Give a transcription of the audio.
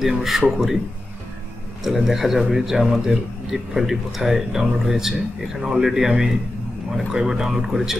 যদি আমরা শো করি তাহলে দেখা যাবে যে আমাদের জিপ ফাইলটি কোথায় ডাউনলোড হয়েছে। এখানে অলরেডি আমি অনেক কয়েকবার ডাউনলোড করেছি।